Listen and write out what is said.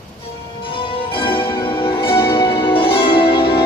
(no speech)